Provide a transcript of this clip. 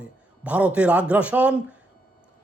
ভারতের আগ্রাসন।